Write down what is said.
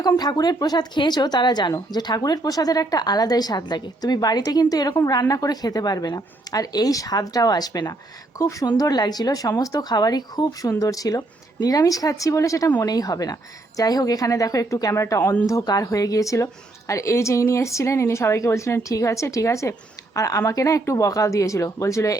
এরকম ঠাকুরের প্রসাদ খেয়েছো তারা জানো যে ঠাকুরের প্রসাদের একটা আলাদাই স্বাদ লাগে। তুমি বাড়িতে কিন্তু এরকম রান্না করে খেতে পারবে না, আর এই স্বাদটাও আসবে না। খুব সুন্দর লাগছিল, সমস্ত খাবারই খুব সুন্দর ছিল। নিরামিষ খাচ্ছি বলে সেটা মনেই হবে না। যাই হোক, এখানে দেখো একটু ক্যামেরাটা অন্ধকার হয়ে গিয়েছিল। আর এই যে ইনি এসেছিলেন, ইনি সবাইকে বলছিলেন ঠিক আছে ঠিক আছে, আর আমাকে না একটু বকাও দিয়েছিল, বলছিল।